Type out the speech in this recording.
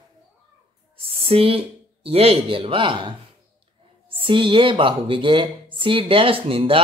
CA ಇದೆಯಲ್ವಾ, CA ಬಾಹುವಿಗೆ C ಡ್ಯಾಶ್ನಿಂದ.